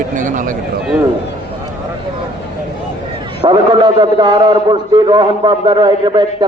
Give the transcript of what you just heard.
పెట్టినా కానీ అలాగే డ్రాప్. 11వ జతగా RR bulls Rohan బాబు గారు, హైదరాబాద్.